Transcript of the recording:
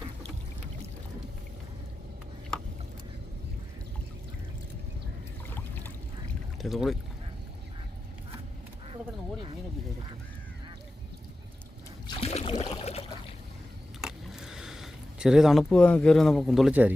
തോളി. ചെറിയ തണുപ്പ് കയറി വന്നപ്പോൾ കുന്തൊളിച്ചായിരിക്കും.